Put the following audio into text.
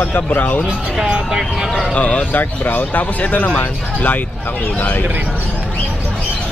Pagka-brown. Dark na brown. Oo, dark brown. Tapos ito naman, light ang kulay. Green.